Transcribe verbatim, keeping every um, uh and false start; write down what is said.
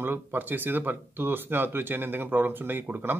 നമ്മൾ പർച്ചേസ് ചെയ്ത് പത്ത് ദിവസത്തിനകത്ത് വെച്ച് തന്നെ എന്തെങ്കിലും പ്രോബ്ലംസ് ഉണ്ടെങ്കിൽ കൊടുക്കണം.